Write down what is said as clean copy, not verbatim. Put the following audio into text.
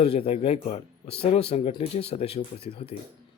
सरोजाताई गायकवाड व सर्व संघटनेचे सदस्य उपस्थित होते.